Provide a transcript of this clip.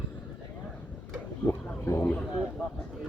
โอ้มองไม่เห็น